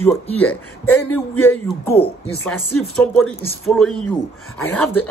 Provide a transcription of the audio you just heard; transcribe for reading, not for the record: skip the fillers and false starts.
Your ear. Anywhere you go, it's as if somebody is following you. I have the